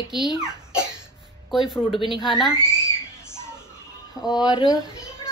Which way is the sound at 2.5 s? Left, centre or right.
Centre.